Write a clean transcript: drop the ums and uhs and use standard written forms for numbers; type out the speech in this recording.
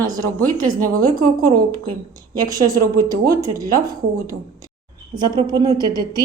Зробити з невеликої коробки, якщо зробити отвір для входу. Запропонуйте дитині.